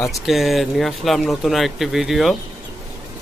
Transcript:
আজকে নিয়ে আসলাম নতুন একটি ভিডিও।